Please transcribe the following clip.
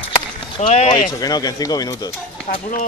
He dicho que no, que en 5 minutos.